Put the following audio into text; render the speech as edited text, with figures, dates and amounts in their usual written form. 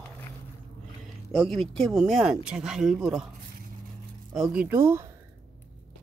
여기 밑에 보면 제가 일부러 여기도.